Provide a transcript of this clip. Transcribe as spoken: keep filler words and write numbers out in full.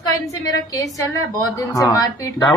का इनसे मेरा केस चल रहा है बहुत दिन से, हाँ, मारपीट का।